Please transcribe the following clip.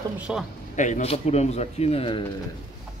Estamos só. E nós apuramos aqui, né?